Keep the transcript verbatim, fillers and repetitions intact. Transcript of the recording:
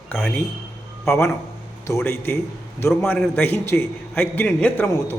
కానీ పవనం తోడైతే దుర్మార్గాన్ని దహించే అగ్ని నేత్రమవుతుంది.